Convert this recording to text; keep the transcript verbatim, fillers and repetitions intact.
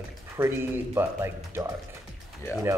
Pretty, but like dark. Yeah. You know.